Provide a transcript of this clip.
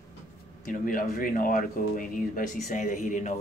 You know, I was reading the article and he was basically saying that he didn't know.